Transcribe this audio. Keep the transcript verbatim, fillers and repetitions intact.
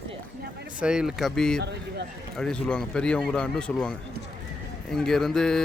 சைல் கபீர் அப்படின்னு சொல்லுவாங்க, பெரிய உம்ரான்னு சொல்லுவாங்க. இங்கேருந்து.